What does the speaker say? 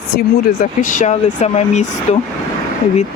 Ці мури захищали саме місто від